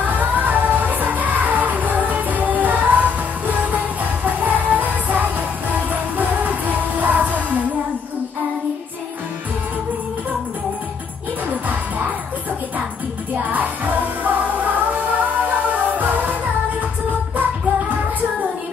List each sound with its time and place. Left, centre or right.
0.0 s music: right
13.5 s music: right
17.4 s music: right